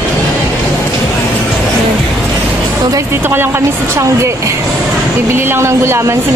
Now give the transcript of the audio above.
So guys, dito ko lang kami sa Tiangge. Bibili lang ng gulaman si